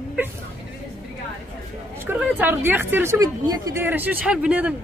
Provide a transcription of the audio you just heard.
شكون غيتعرض يا أختي؟ راه شوفي الدنيا كي دايرة، شوف شحال بنادم.